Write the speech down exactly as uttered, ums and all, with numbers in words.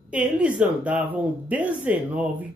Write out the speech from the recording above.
Eles andavam dezenove.